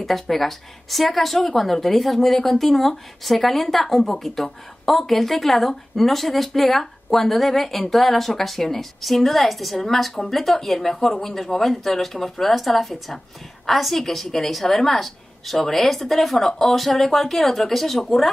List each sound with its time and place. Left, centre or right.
0.0 s speech: centre